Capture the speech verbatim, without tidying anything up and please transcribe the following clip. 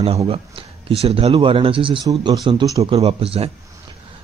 होगा कि श्रद्धालु वाराणसी से सुख और संतुष्ट होकर वापस जाएं।